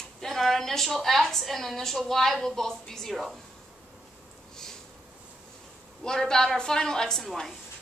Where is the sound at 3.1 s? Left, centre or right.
Centre.